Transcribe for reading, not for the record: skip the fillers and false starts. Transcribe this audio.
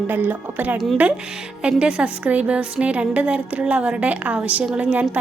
ഉണ്ടല്ലോ. അപ്പോൾ എൻ്റെ സബ്സ്ക്രൈബേഴ്സിനെ രണ്ട് തരത്തിലുള്ള അവരുടെ ആവശ്യങ്ങളും ഞാൻ